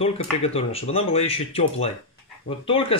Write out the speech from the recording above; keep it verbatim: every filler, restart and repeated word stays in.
Только приготовлена, чтобы она была еще теплой. Вот только.